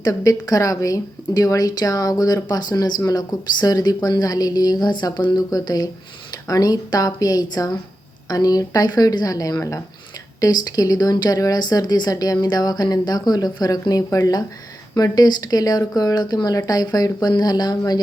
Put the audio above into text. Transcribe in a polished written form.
तब्येत खराब आहे. दिवाळीच्या अगोदरपासूनच मला खूप सर्दी पण झालेली, घसा पण दुखत आहे आणि ताप यायचा आणि टायफॉईड झाला आहे मला. टेस्ट केली 2-4 वेळा सर्दीसाठी आम्ही दवाखान्यात दाखवलं, फरक नाही पडला. मग टेस्ट केल्यावर कळलं की मला टायफॉईड पण झाला. माझ्या.